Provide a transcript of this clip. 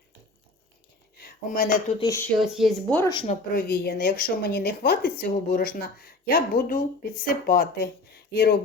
У мене тут іще ось є борошно провіяне. Якщо мені не хватить цього борошна, я буду підсипати і робити.